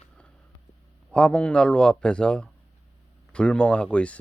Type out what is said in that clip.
화목난로 앞에서 불멍하고 있습니다.